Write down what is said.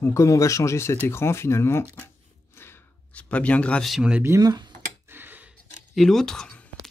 Bon, comme on va changer cet écran, finalement, c'est pas bien grave si on l'abîme. Et l'autre,